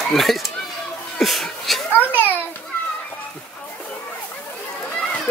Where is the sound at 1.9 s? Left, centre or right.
Left.